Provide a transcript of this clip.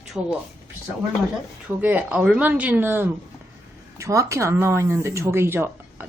저거. 비싸 얼마죠? 저게 얼마인지는 정확히는 안 나와 있는데 저게 이제.